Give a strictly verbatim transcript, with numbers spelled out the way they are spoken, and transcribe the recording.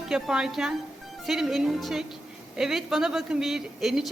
Yaparken Selim elini çek. Evet, bana bakın bir elini çek.